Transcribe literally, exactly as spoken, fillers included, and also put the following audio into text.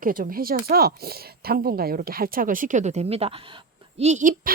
좀 해줘서 당분간 이렇게 활착을 시켜도 됩니다. 이 잎.